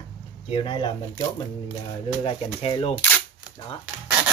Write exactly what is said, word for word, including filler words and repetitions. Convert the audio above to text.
Chiều nay là mình chốt mình đưa ra trình xe luôn. Đó.